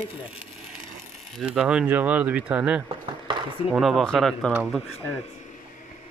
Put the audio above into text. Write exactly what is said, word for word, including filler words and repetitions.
Bize daha önce vardı bir tane. Ona Kesinlikle tavsiye ederim. bakaraktan aldık. Evet.